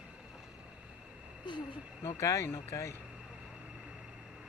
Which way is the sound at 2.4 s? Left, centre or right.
Left.